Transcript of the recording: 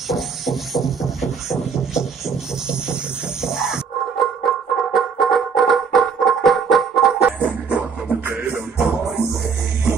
(no speech)